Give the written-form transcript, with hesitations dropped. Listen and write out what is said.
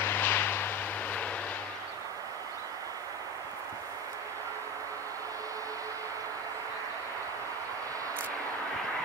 (no speech)